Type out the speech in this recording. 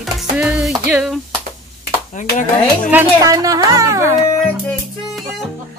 To you. Anong ginagawa mo? Kanta na ha. Birthday to you.